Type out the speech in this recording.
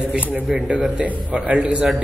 Education limited enter करते हैं और अल्ट के साथ।